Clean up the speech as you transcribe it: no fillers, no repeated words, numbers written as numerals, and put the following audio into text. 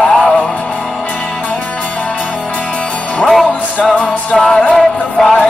Roll the stone, start up the fire.